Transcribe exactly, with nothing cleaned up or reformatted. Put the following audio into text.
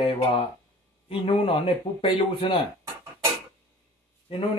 Và inu nó này bút bay lu xí nè, inu.